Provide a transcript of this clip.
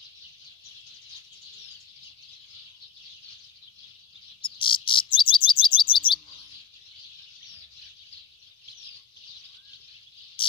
(no speech)